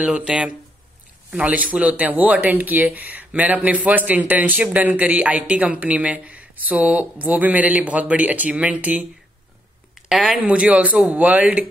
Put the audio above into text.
होते हैं, नॉलेजफुल होते हैं, वो अटेंड किए। मैंने अपनी first internship done करी IT company में, सो वो भी मेरे लिए बहुत बड़ी अचीवमेंट थी। एंड मुझे ऑल्सो वर्ल्ड